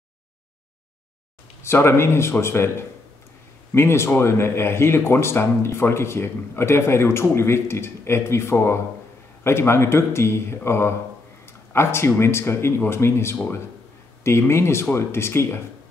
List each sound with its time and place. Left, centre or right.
1.6 s speech: left
3.7 s speech: left